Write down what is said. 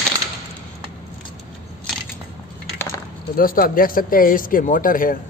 तो दोस्तों आप देख सकते हैं इसकी मोटर है।